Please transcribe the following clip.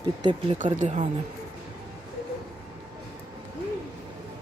Під теплі кардигани.